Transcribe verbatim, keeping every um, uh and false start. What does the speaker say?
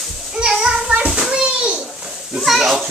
No, for three. This is Al.